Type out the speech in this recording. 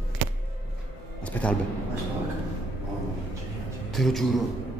Aspetta, Albe. Te lo giuro.